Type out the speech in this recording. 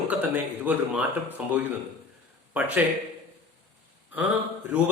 ഒക്കെ തന്നെ ഇതുപോലൊരു മാറ്റം സംഭവിക്കുന്നുണ്ട്. പക്ഷേ ആ രൂപ.